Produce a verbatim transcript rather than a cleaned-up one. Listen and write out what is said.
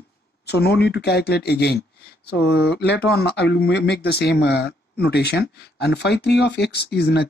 So no need to calculate again. So later on I will make the same uh, notation. And phi three of x is nothing.